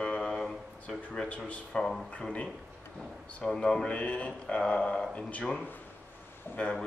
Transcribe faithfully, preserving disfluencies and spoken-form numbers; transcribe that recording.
Um, the curators from Cluny. So normally uh, in June there will.